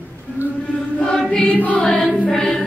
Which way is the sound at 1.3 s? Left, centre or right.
Left.